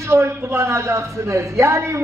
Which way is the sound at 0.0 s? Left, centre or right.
Right.